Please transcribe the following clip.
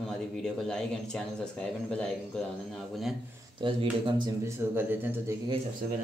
हमारी वीडियो को like and channel subscribe and bell icon को दबाना ना भूलें। तो बस वीडियो को हम सिंपली शुरू कर देते हैं। तो देखिएगा सबसे पहले।